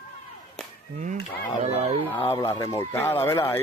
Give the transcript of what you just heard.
Tabla, tabla, remolcada, ¿verdad?